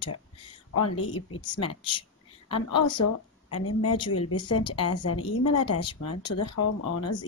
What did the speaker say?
Only if it's match. And also, an image will be sent as an email attachment to the homeowner's